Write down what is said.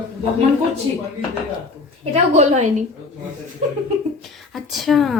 অপমান করছি। এটাও গোল হয়নি। আচ্ছা।